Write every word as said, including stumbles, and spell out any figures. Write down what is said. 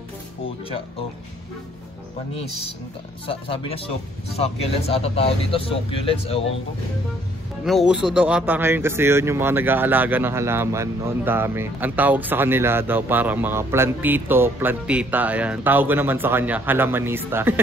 Pucha, oh. Panis. Sa sabi niya, su succulents ata tawag dito. Succulents, ewan ko. Nauuso daw ata ngayon kasi yun yung mga nag-aalaga ng halaman, no? Ang dami. Ang tawag sa kanila daw parang mga plantito, plantita, ayan. Tawag ko naman sa kanya, halamanista.